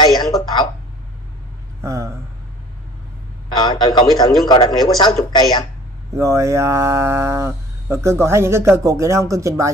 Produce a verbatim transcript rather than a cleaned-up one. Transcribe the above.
Cây anh có tạo. À. À, từ cầu Mỹ Thuận xuống cầu Rạch Miễu có sáu mươi cây anh. Rồi à, rồi cưng còn thấy những cái cơ cuộc gì đó không, cưng trình bày.